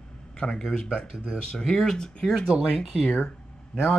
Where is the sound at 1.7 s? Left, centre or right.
Centre.